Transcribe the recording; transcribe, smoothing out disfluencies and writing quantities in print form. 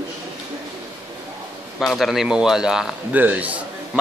ما غدرني ما والو، buzz.